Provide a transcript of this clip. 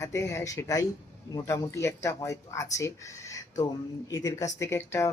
হাতে, হ্যাঁ সেটাই মোটামুটি একটা হয়তো আছে। তো এদের কাছ থেকে একটা।